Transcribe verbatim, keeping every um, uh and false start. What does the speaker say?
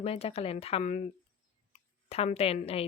แม่จักรแลนทำ ทำแต่ไอ